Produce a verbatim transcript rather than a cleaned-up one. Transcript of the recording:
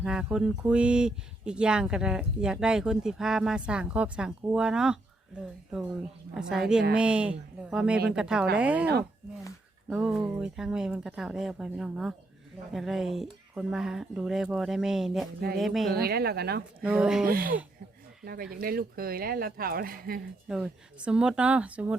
หาคนคุยอีกอย่างก็อยากได้คนที่พามาสร้างครอบสร้างครัวเนาะ โดย โดยอาศัยเลี้ยงแม่ โดย พ่อแม่เพิ่นก็เฒ่าแล้ว แม่น โดยทางแม่เพิ่นก็เฒ่าแล้วไปพี่น้องเนาะ โดย อยากได้คนมาหาดูแลพ่อได้แม่เนี่ยดูแลแม่เนาะ ลูกเคยได้แล้วกันเนาะ โดย เราก็อยากได้ลูกเคยแล้วเราเฒ่าแล้ว โดยสมมติเนาะสมมติ